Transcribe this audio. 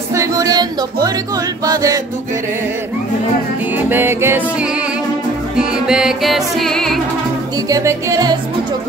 Estoy muriendo por culpa de tu querer. Dime que sí, dime que sí, di que me quieres mucho.